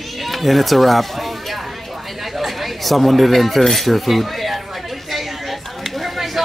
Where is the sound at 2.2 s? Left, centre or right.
Centre.